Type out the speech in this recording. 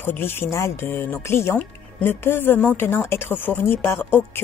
Produit final de nos clients ne peuvent maintenant être fournis par aucun